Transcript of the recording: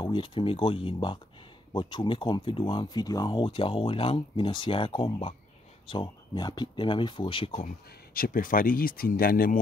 Wait fi mi go in back. But true mi come fi do one video and out yah how long, mi nuh see her come back. So mi a pick dem yah before she come. She prefer di East Indian dem.